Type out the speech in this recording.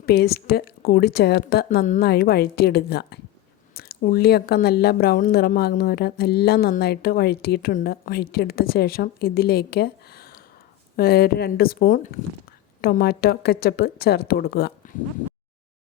Paste കൂടി ചേർത്ത് നന്നായി വഴറ്റിയെടുക്കുക. ഉള്ളിയൊക്കെ നല്ല ബ്രൗൺ നിറമാകുന്നവരെ എല്ലാം നന്നായിട്ട് വഴറ്റിയിട്ടുണ്ട്. വഴറ്റിയെടുത്ത ശേഷം ഇതിലേക്ക് 2 spoon tomato ketchup ചേർത്ത് കൊടുക്കുക.